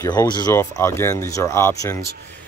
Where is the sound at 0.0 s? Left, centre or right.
Centre.